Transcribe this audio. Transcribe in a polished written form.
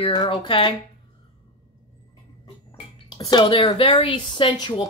Okay? So they're very sensual.